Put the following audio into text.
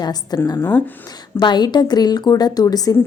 చేస్తున్నాను. బయట గ్రిల్ కూడా తుడిసిన.